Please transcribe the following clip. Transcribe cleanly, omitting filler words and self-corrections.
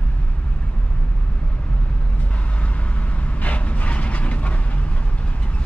(no speech)